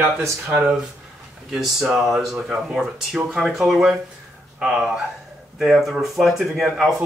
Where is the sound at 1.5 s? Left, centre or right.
Centre.